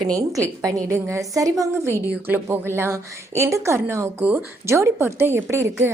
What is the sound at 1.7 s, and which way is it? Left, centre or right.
Speech, right.